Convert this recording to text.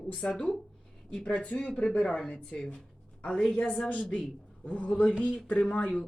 У саду і працюю прибиральницею. Але я завжди в голові тримаю.